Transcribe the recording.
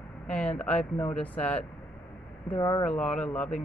And I've noticed that there are a lot of loving